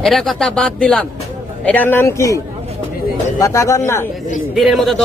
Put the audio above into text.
এটা কথা বাদ দিলাম। এটার নাম কি? কথা কন না। দিনের মধ্যে।